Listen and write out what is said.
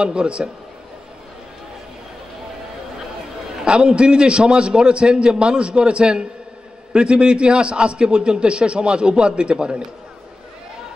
করেছেন এবং তিনি যে সমাজ গড়েছেন, যে মানুষ গড়েছেন, পৃথিবীর ইতিহাস আজকে পর্যন্ত সে সমাজ উপহার দিতে পারেনি।